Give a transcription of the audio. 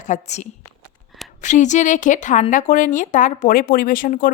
দেখাচ্ছি। ফ্রিজে রেখে ঠান্ডা করে নিয়ে তারপরে পরিবেশন করবে।